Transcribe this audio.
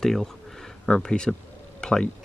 Steel or a piece of plate.